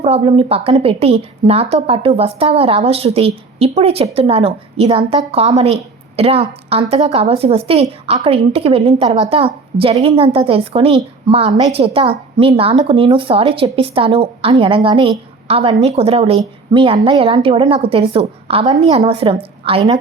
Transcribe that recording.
ప్రాబ్లంని పక్కన పెట్టి నాతో పాటు వస్తావా రావా శృతి? ఇప్పుడే చెప్తున్నాను, ఇదంతా కామనే. రా, అంతగా కావాల్సి వస్తే అక్కడ ఇంటికి వెళ్ళిన తర్వాత జరిగిందంతా తెలుసుకొని మా అన్నయ్య చేత మీ నాన్నకు నేను సారీ చెప్పిస్తాను అని అనగానే, అవన్నీ కుదరవులే, మీ అన్నయ్య ఎలాంటి వాడో నాకు తెలుసు, అవన్నీ అనవసరం. అయినా.